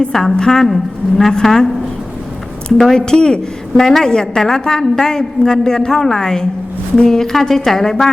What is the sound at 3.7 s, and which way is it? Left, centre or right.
A woman's voice, centre.